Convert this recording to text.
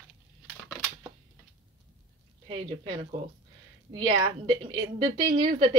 Page of Pentacles. Yeah, the thing is that